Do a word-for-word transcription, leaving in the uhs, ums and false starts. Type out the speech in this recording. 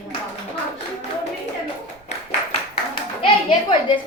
এই এ কই?